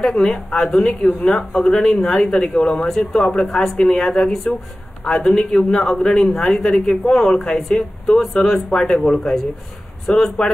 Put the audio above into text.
પાઠકને આધુનિક યુગના અગ્રણી નારી તરીકે ઓળખવામાં આવે છે. તો આપણે ખાસ કરીને યાદ રાખીશું, આધુનિક યુગના અગ્રણી નારી તરીકે કોણ ઓળખાય છે? તો સરોજ પાઠક ઓળખાય છે. સરોજ પાઠક.